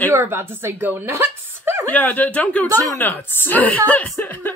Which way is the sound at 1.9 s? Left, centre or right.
Left.